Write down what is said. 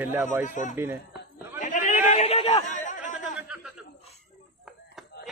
खेला भाई सोडी ने।